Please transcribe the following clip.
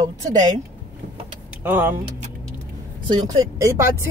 Today, so you click 8x10.